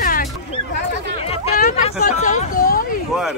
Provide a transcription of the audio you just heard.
Tá, mas pode ser os dois. Bora.